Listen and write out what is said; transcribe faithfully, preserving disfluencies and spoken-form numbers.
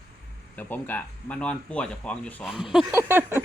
แล้วผมก็มานอนปั้วเจ้าของอยู่สองมื้อ